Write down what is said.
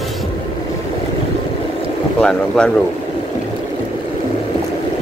Pelan-pelan, pelan-pelan bro.